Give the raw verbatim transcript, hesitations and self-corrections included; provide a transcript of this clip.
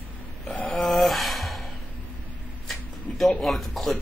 Uh, we don't want it to clip.